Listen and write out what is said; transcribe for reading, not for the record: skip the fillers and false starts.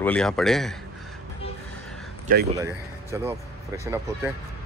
यहाँ पड़े हैं, क्या ही बोला जाए। चलो अब फ्रेशन अप होते हैं।